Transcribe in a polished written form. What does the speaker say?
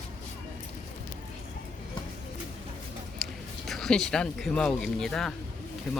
튼실한 괴마옥입니다.